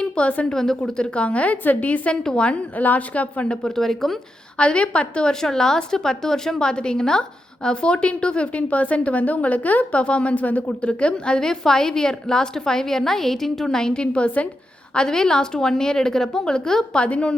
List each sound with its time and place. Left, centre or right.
0.0 s a woman's voice: left
0.5 s a woman's voice: centre
0.9 s a woman's voice: left
2.2 s a woman's voice: left
2.7 s a woman's voice: left
3.5 s a woman's voice: centre
4.5 s a woman's voice: left
5.3 s a woman's voice: centre; by 10.0 s left
10.0 s a woman's voice: left
10.7 s a woman's voice: left
11.3 s a woman's voice: centre; by 14.4 s left
14.9 s a woman's voice: centre